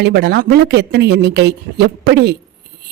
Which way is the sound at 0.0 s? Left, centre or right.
Right.